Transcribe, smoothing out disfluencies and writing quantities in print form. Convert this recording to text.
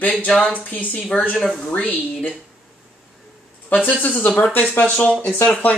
Big John's PC version of Greed. But since this is a birthday special, instead of playing